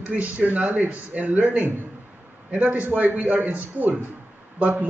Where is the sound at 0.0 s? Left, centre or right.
Right.